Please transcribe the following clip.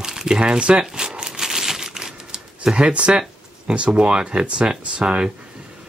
Your handset. It's a headset, and it's a wired headset, so.